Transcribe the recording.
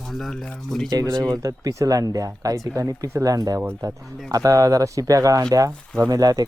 तुमच्या इकडे बोलतात पिसलांड्या, काही ठिकाणी पिसलांड्या बोलतात. आता जरा शिप्या काळांड्या गमेल्यात.